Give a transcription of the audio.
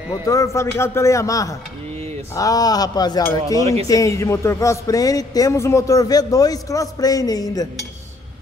Motor fabricado pela Yamaha. Isso. Ah, rapaziada, ó, quem entende de motor crossplane, temos o motor V2 crossplane ainda. Isso.